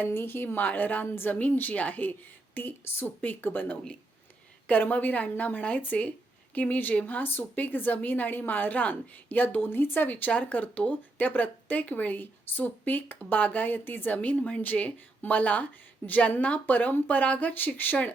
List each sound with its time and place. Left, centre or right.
0.0 s a woman's voice: left